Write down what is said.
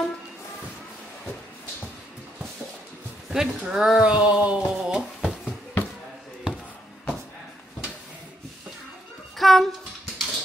Good girl. Come.